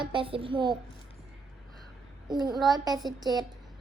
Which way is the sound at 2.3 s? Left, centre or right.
Centre.